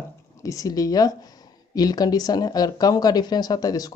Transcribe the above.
इसीलिए यह इल कंडीशन है। अगर कम का डिफरेंस आता है तो इसको।